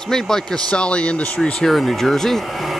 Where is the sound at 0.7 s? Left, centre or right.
Left.